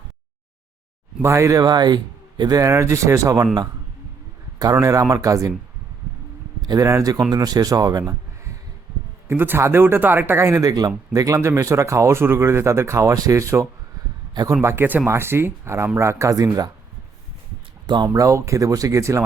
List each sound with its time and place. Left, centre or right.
1.2 s speech: right
1.6 s speech: right
2.6 s speech: right
4.6 s speech: right
6.7 s speech: right
7.3 s speech: right
9.2 s speech: right
10.4 s speech: right
10.7 s speech: right
11.3 s speech: right
14.6 s speech: right
17.8 s speech: right
18.1 s speech: right